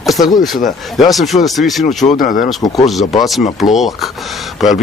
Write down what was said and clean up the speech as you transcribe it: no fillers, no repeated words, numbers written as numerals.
Šta god se da. Ja sam čuo da ste vi sinoć ovdje na Dajnanskom korzu zabacili na plovak. Pa jel